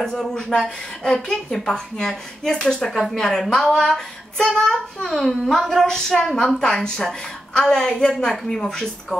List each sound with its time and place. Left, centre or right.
0.0 s speech: centre
5.5 s a sound: centre
5.9 s speech: centre